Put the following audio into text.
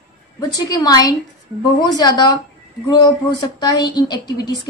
बच्चे के माइंड बहुत ज़्यादा ग्रो अप हो सकता है इन एक्टिविटीज़ के।